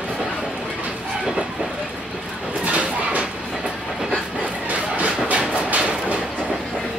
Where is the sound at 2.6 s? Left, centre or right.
Right.